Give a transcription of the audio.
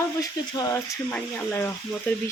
কালবৈশাখী ঝড় আসছে মানে আল্লাহর রহমতের।